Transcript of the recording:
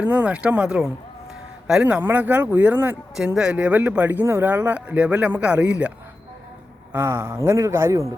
വരുന്നത് നഷ്ടം മാത്രമാണ്. കാര്യം നമ്മളെക്കാൾ ഉയർന്ന ലെവലിൽ പഠിക്കുന്ന ഒരാളുടെ ലെവൽ നമുക്കറിയില്ല. അങ്ങനൊരു കാര്യമുണ്ട്.